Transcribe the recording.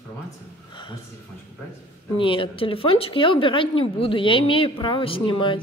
Информацию. Можете телефончик убрать? Нет, телефончик я убирать не буду, я имею право снимать.